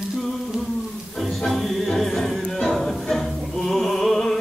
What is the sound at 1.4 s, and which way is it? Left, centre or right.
Music, centre.